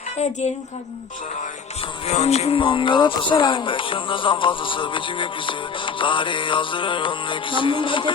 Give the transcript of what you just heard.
Evet, diyelim kardeşim. Şampiyon Cimbom Galatasaray. 5 yıldızdan fazlası bütün gökyüzü. Tarihi yazdırır onun ikisi. Ben bunu.